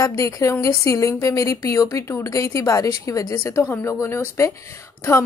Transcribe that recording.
आप देख रहे होंगे सीलिंग पे मेरी पीओपी टूट गई थी बारिश की वजह से, तो हम लोगों ने उस पर।